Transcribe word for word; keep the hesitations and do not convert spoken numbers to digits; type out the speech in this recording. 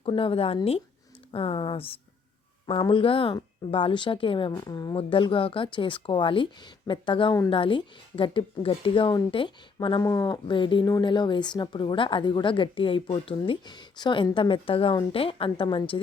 కున్న దాన్ని మామూలుగా బాలుషాకి ముద్దలుగా చేసుకోవాలి. మెత్తగా ఉండాలి. గట్టి గట్టిగా ఉంటే మనము వేడి నూనెలో వేసినప్పుడు కూడా అది కూడా గట్టి అయిపోతుంది. సో ఎంత మెత్తగా ఉంటే అంత మంచిది.